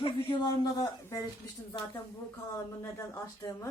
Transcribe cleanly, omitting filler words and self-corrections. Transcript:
Bu videolarımda da belirtmiştim zaten bu kanalımı neden açtığımı.